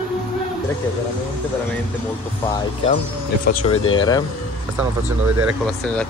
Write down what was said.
Direi che è veramente veramente molto faica. Vi faccio vedere. Stanno facendo vedere colazione da